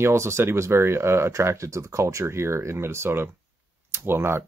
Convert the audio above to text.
He also said he was very attracted to the culture here in Minnesota. Well, not